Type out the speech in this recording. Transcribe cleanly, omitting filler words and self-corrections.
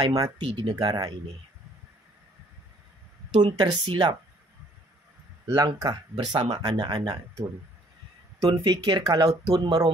Mati di negara ini. Tun tersilap langkah bersama anak-anak Tun. Tun fikir kalau Tun